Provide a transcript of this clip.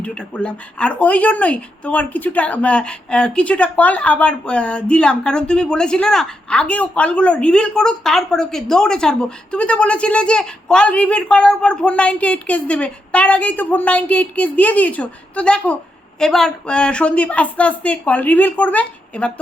ভিডিওটা করলাম। আর ওই জন্যই তোমার কিছুটা কিছুটা কল আবার দিলাম, কারণ তুমি বলেছিলে না আগে ও কলগুলো রিভিল করুক, তারপর ওকে দৌড়ে ছাড়বো। তুমি তো বলেছিলে যে কল রিভিল করার পর 498 কেস দেবে, তার আগেই তো 498 কেস দিয়ে দিয়েছো। তো দেখো এবার সন্দীপ আস্তে আস্তে কল রিভিল করবে। এবার।